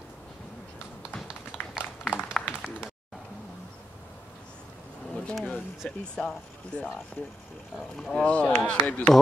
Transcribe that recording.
Looks good. Be soft, be soft. Oh, he saved his.